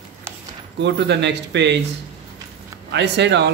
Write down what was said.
Go to the next page. I said